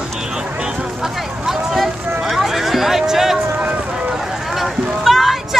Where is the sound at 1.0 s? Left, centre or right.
Centre.